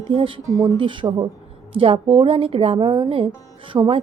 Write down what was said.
ঐতিহাসিক মন্দির শহর, যা পৌরাণিক রামায়ণের সময়।